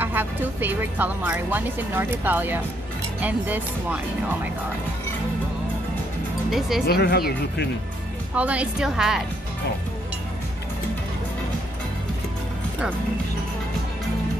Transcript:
I have two favorite calamari. One is in North Italia, and this one. Oh my god. This is in here. Zucchini. Hold on, it's still hot. Oh. Oh.